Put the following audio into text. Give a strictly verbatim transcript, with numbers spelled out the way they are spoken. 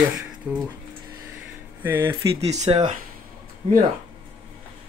To uh, feed this uh, mirror.